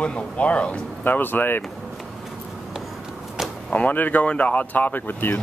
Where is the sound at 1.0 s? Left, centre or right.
Left.